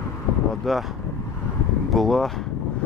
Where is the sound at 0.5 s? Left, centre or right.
Centre.